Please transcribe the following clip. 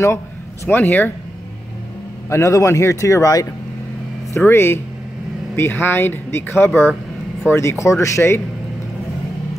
There's one here, another one here to your right, three behind the cover for the quarter shade.